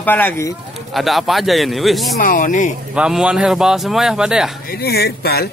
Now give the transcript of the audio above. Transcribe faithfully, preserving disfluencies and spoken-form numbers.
Apa lagi? Ada apa aja ini, wis? Ini mau nih. Ramuan herbal semua ya, Pak De ya? Ini herbal.